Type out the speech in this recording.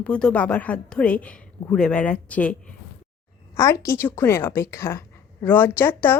তো বাবার হাত ধরে ঘুরে বেড়াচ্ছে। আর কিছুক্ষণের অপেক্ষা, রথযাত্রা।